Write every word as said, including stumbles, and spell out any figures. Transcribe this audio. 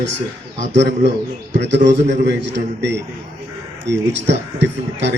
ఆధ్వర్యంలో ప్రతిరోజు నిర్వహించేటువంటి ఈ ఉచిత టిఫిన్ కార్యక్రమం.